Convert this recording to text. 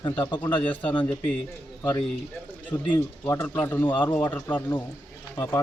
నేను తప్పకుండా చేస్తానని చెప్పి వారి శుద్ధి వాటర్ ప్లాంట్ను, ఆర్ఓ వాటర్ ప్లాంట్ను మా.